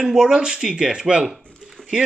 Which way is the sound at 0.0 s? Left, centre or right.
Right.